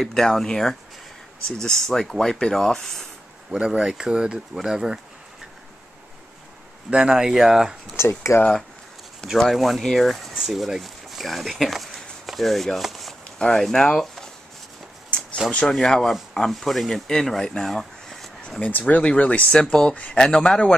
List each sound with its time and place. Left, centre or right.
0.0 s speech: centre
3.5 s speech: centre
6.9 s speech: centre
7.9 s speech: left
9.4 s speech: centre
15.7 s speech: centre
18.6 s speech: left
19.5 s speech: centre